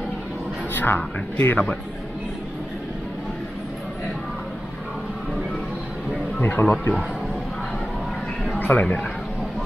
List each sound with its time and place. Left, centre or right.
0.7 s speech: left
6.4 s speech: left
8.5 s a sound: left